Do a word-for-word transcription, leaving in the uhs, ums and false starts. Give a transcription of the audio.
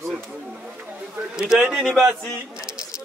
Jitahidini basi.